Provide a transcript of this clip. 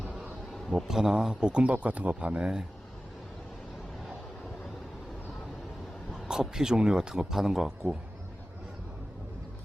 뭐 파나? 볶음밥 같은 거 파네. 커피 종류 같은 거 파는 것 같고.